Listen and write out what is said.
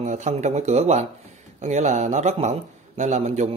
thân trong cái cửa các bạn, có nghĩa là nó rất mỏng, nên là mình dùng.